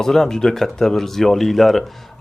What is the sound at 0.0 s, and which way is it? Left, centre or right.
Speech, centre.